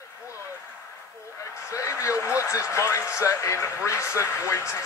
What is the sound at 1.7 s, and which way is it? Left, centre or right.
Speech, left.